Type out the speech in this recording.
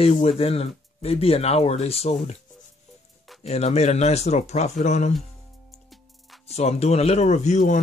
Within maybe an hour they sold, and I made a nice little profit on them. So I'm doing a little review on